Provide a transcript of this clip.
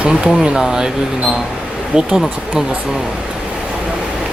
중통이나 애극이나 모터는 같은 거 쓰는 것 같아요.